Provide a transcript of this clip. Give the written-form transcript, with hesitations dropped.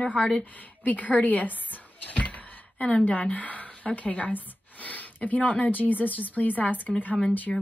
Tenderhearted, be courteous. And I'm done. Okay, guys. If you don't know Jesus, just please ask him to come into your